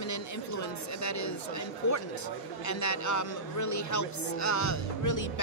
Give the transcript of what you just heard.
Influence that is important and that really helps really.